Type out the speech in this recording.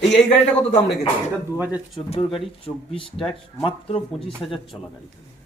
এই গাড়িটা কত দাম রেখেছে? এটা 2014-র গাড়ি, 24 ট্যাক্স, মাত্র 25,000 চলা গাড়ি।